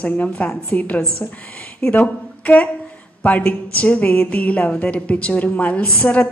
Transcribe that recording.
പ്രസംഗം, fancy dress, ഇതൊക്കെ പഠിച്ച് വേദിയിൽ അവതരിപ്പിച്ച് ഒരു മത്സര.